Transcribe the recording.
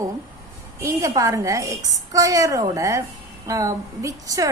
இங்க பாருங்க, எக்ஸ் ஸ்கொயரோட which.